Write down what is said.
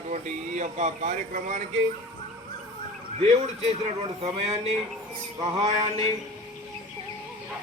ఈ యొక్క కార్యక్రమానికి దేవుడు చేసినటువంటి సమయాన్ని, సహాయాన్ని.